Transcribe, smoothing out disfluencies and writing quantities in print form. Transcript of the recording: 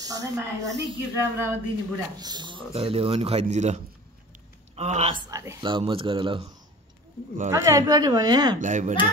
सधैँ माया गर्ने, गिफ्ट राम्रो राम्रो दिने बुढा। अहिले हो नि, खुवाइदिन्छु ल। हस् अरे। ल, मोज गर ल। ल। ह्याप्पी बर्थडे भने। Happy birthday.